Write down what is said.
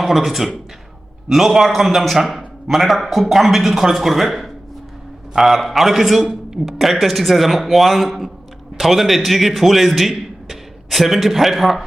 কোনো কিছুর। লো power consumption, মানে এটা খুব কম বিদ্যুৎ খরচ করবে। আর আরও কিছু ক্যারেক্টারিস্টিক্স আছে, যেমন 1080 degree full HD, 75।